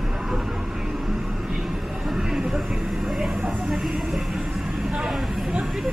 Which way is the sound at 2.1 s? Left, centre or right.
Centre.